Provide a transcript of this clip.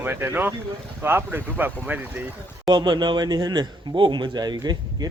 માટેનો, તો આપણે ધુબાકો મારી દઈએ. કૂવામાં નાવાની છે ને બહુ મજા આવી ગઈ.